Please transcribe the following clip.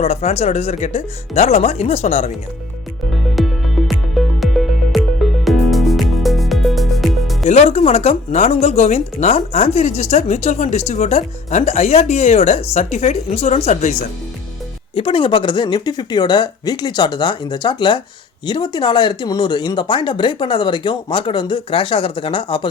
உங்களோட financial advisor கேட்டு தாராளமாக இன்வெஸ்ட் பண்ண ஆரம்பிங்க. எல்லோருக்கும் வணக்கம். நான் உங்கள் கோவிந்த். நான் AMFI register mutual fund distributor and IRDAயோட certified insurance advisor. இப்போ நீங்கள் பார்க்குறது நிஃப்டி 50யோட வீக்லி சார்ட்டு தான். இந்த சார்ட்டில் 24,300 இந்த பாயிண்ட்டை பிரேக் பண்ணாத வரைக்கும் மார்க்கெட் வந்து கிராஷ் ஆகிறதுக்கான.